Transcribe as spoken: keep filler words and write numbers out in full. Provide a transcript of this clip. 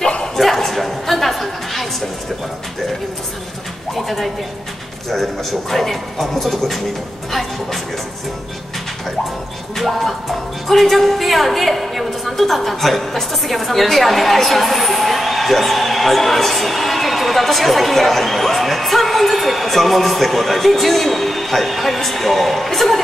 じゃあこちらにタンタンさんが、はい、こちらに来てもらって、宮本さんのとこ行っていただいて。じゃあやりましょうか。これで。あ、もうちょっとこっちに。はい。フォーカスやすいですよ。はい。うわ、これじゃあペアで宮本さんとタンタンさん、はい、私と杉山さんのペアで対戦するんですね。じゃあ、はい、よろしく。ってことは私が先に始まりますね。三問ずつで交代。三問ずつで交代。で、十二問。はい。わかりました。よー。ちょっと待って。